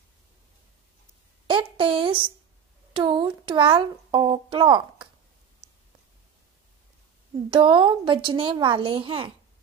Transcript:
It is to 12 o'clock. 2 बजने वाले हैं।